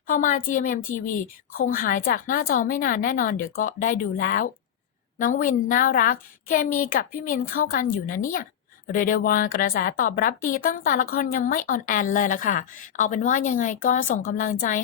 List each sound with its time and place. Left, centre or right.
0.1 s a woman's voice: left